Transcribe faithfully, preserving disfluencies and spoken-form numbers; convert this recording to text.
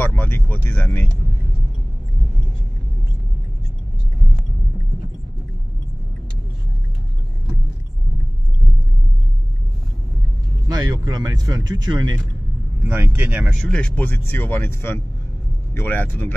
Harmadik hó tizennégy. Nagyon jó különben itt fönt csücsülni, nagyon kényelmes üléspozíció van itt fönt, jól el tudunk.